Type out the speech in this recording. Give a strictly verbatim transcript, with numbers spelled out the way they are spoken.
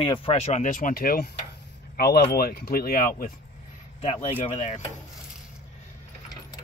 Of pressure on this one too. I'll level it completely out with that leg over there.